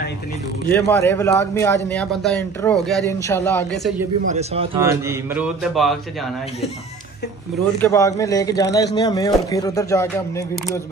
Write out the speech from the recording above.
इतनी दूर। ये हमारे व्लॉग में आज नया बंदा एंटर हो गया जी, इंशाल्लाह आगे से ये भी हमारे साथ ही। हाँ जी, अमरूद के बाग से जाना है ये। अमरूद के बाग में लेके जाना है इसने हमें और फिर उधर जाके हमने वीडियोस।